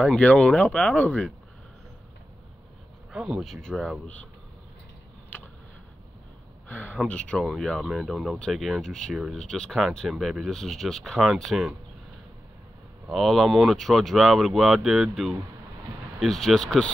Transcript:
I can get on up out of it. What's wrong with you drivers? I'm just trolling y'all, man. Don't take Andrew serious. It's just content, baby. This is just content. All I want a truck driver to go out there and do is just